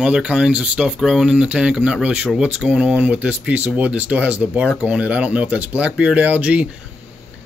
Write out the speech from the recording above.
Other kinds of stuff growing in the tank. I'm not really sure what's going on with this piece of wood that still has the bark on it. I don't know if that's blackbeard algae.